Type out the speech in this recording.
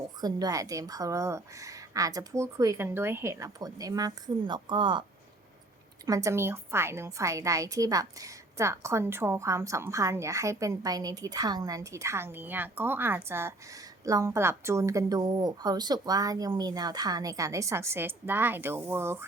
ขึ้นด้วย The Emperor อาจจะพูดคุยกันด้วยเหตุและผลได้มากขึ้น แล้วก็ มันจะมีฝ่ายหนึ่งฝ่ายใดที่แบบจะ control ความสัมพันธ์อย่าให้เป็นไปในทิศทางนั้นทิศทางนี้อะก็อาจจะ ลองปรับจูนกันดูเพราะรู้สึกว่ายังมีแนวทางในการได้ success ได้ The World.